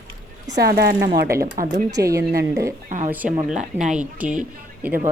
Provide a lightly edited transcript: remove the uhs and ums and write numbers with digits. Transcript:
സാധാരണ മോഡലും അതും ചെയ്യുന്നുണ്ട്. ആവശ്യമുള്ള നൈറ്റി ഇതുപോലെ.